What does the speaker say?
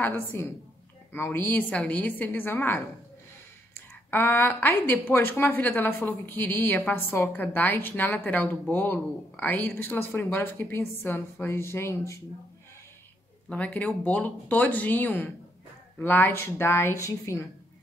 Assim. Maurício, Alice, eles amaram. Ah, aí depois, como a filha dela falou que queria paçoca diet na lateral do bolo, aí depois que elas foram embora, eu fiquei pensando, falei: "Gente, ela vai querer o bolo todinho, light, diet, enfim."